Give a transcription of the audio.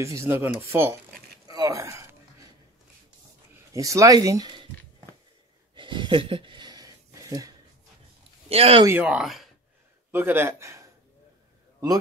If it's not gonna fall. It's sliding. Here we are. Look at that. Look.